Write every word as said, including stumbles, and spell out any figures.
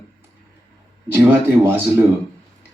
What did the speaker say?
जेव्हा ते वाजलं.